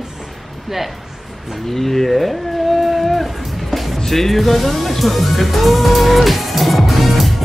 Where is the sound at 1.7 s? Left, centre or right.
Centre.